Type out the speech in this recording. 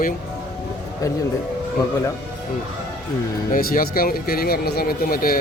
പരിചയമുണ്ട്, കുഴപ്പമില്ല. ഷിയാസ് കരീം പറഞ്ഞ സമയത്ത് മറ്റേ.